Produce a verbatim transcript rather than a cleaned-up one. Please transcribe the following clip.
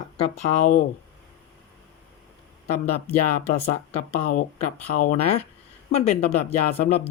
กะเพรา ตำรับยาประสะกะเพรากะเพรานะ มันเป็นตำรับยาสำหรับ